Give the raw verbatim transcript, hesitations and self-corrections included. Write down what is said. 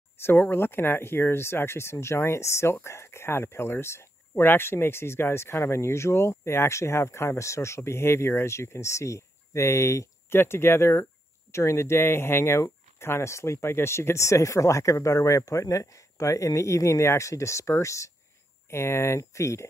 So what we're looking at here is actually some giant silk caterpillars. What actually makes these guys kind of unusual, they actually have kind of a social behavior, as you can see. They get together during the day, hang out, kind of sleep, I guess you could say, for lack of a better way of putting it. But in the evening, they actually disperse and feed.